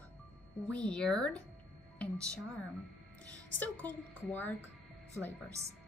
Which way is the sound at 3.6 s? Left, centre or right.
Centre.